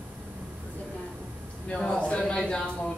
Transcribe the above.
Is it not? No, it said my download.